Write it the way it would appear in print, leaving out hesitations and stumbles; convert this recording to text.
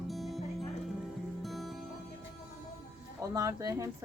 Onlar da hem